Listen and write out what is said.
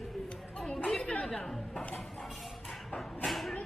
우리 집이잖아.